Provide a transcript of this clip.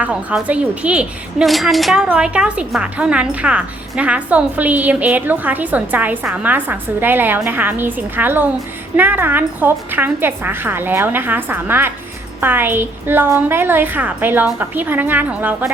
ของเขาจะอยู่ที่ 1,990 บาทเท่านั้นค่ะนะคะ ส่งฟรี EMS ลูกค้าที่สนใจสามารถสั่งซื้อได้แล้วนะคะ มีสินค้าลงหน้าร้านครบทั้ง 7 สาขาแล้วนะคะ สามารถไปลองได้เลยค่ะ ไปลองกับพี่พนักงานของเราก็ได้